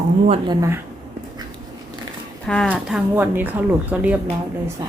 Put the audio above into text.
งวดแล้วนะ ถ้างวดนี้เขาหลุดก็เรียบร้อยเลย